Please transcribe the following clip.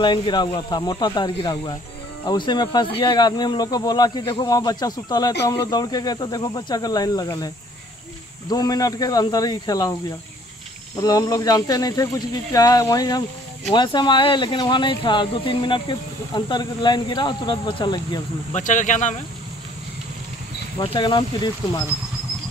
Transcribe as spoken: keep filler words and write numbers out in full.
Line गिरा हुआ था, मोटा तार गिरा हुआ है और उसी में फंस गया एक आदमी। हम लोग को बोला कि देखो वहाँ बच्चा सुतल है, तो हम लोग दौड़ के गए तो देखो बच्चा का लाइन लगल है। दो मिनट के अंदर ही खेला हो गया। मतलब हम लोग जानते नहीं थे कुछ कि क्या है। वहीं हम वहीं से हम आए लेकिन वहाँ नहीं था। दो तीन मिनट के अंदर लाइन गिरा और तुरंत बच्चा लग गया उसमें। बच्चा का क्या नाम है? बच्चा का नाम किरीट कुमार है।